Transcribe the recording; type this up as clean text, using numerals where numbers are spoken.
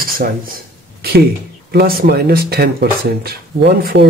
Size K plus minus 10%. 1 4.